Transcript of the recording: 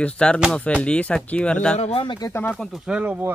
Estarnos feliz aquí, ¿verdad? Ahora vos me quedaste mal con tu suelo, vos.